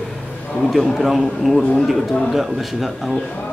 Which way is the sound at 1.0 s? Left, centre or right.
Centre.